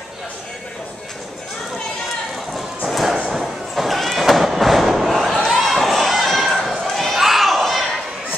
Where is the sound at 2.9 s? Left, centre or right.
Centre.